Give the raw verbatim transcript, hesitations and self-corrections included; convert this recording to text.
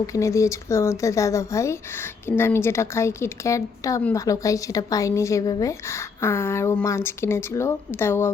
কিনে দিয়েছিল তোমাদের দাদা ভাই, কিন্তু আমি যেটা খাই কিটক্যাটটা আমি ভালো খাই, সেটা পাইনি সেভাবে। আর ও মাছ কিনেছিল, তা ও।